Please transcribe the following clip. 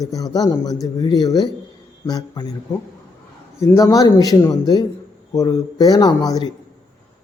இதுக்காக தான் நம்ம இந்த வீடியோவே மேக் பண்ணியிருக்கோம். இந்த மாதிரி மிஷின் வந்து ஒரு பேனா மாதிரி.